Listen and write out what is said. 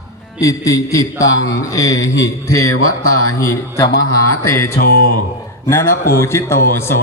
Iti cittaṃ ehi devatāhi ca mahātejo narapūjito so.